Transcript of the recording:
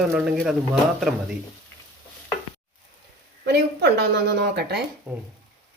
ഉണ്ടെങ്കിൽ അത് മാത്രം മതി. മോനെ, ഉപ്പുണ്ടോന്നൊന്ന് നോക്കട്ടെ. ഉം.